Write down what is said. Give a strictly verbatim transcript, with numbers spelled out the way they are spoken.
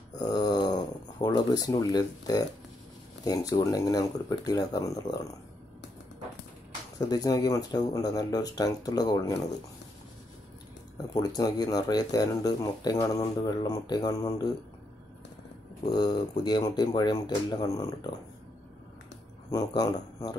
Hollow ബ്രിക്സിന്റെ ഉള്ളിലത്തെ തേനീച്ച കൊണ്ട് എങ്ങനെ നമുക്കൊരു പെട്ടിയിലാക്കാമെന്നുള്ളതാണ്. ശ്രദ്ധിച്ച് നോക്കിയാൽ മനസ്സിലാവും, നല്ലൊരു സ്ട്രെങ്ത്തുള്ള കോളനിയാണത്. അത് പൊളിച്ച് നോക്കി നിറയെ തേനുണ്ട്, മുട്ടയും കാണുന്നുണ്ട്, വെള്ള മുട്ടയും കാണുന്നുണ്ട്, പുതിയ മുട്ടയും പഴയ മുട്ടയും എല്ലാം കാണുന്നുണ്ട് കേട്ടോ. നോക്കാമുണ്ടോ?